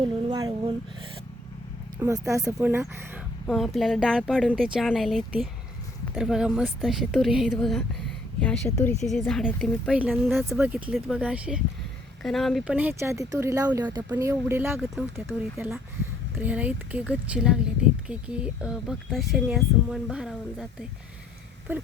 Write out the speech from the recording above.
सोलून वाळवून मस्त असं पुन्हा आपल्याला डाळ पाडून त्याची आणायला येते. तर बघा मस्त असे तुरी आहेत बघा. या अशा तुरीचे जे झाड आहेत ते मी पहिल्यांदाच बघितलेत बघा असे, कारण आम्ही पण ह्याच्या आधी तुरी लावल्या होत्या पण एवढे लागत नव्हत्या तुरी त्याला. तर ह्याला इतके गच्ची लागले ते इतके की बघता क्षणी असं मन भारावून जातं आहे. पण.